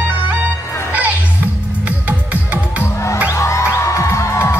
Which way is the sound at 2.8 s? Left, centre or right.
Left.